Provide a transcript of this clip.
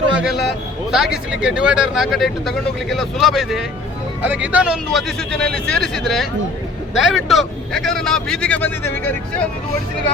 ಇರುವಾಗೆಲ್ಲ ಸಾಗಿಸಲಿಕ್ಕೆ ಡಿವೈಡರ್ ಆ ಕಡೆ ಇಟ್ಟು ತಗೊಂಡು ಹೋಗ್ಲಿಕ್ಕೆಲ್ಲ ಸುಲಭ ಇದೆ. ಅದಕ್ಕೆ ಇದನ್ನೊಂದು ಅಧಿಸೂಚನೆಯಲ್ಲಿ ಸೇರಿಸಿದ್ರೆ ದಯವಿಟ್ಟು, ಯಾಕಂದ್ರೆ ನಾವು ಬೀದಿಗೆ ಬಂದಿದ್ದೇವೆ ಈಗ ರಿಕ್ಷಾ ಓಡಿಸಲಿಕ್ಕೆ.